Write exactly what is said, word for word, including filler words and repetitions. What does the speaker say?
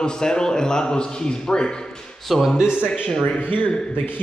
Settle and a lot of those keys break. So in this section right here, the key